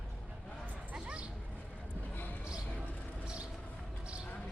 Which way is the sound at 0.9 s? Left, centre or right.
Right.